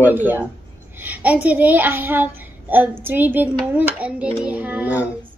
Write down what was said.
Welcome. And today I have three big moments, and Daddy has.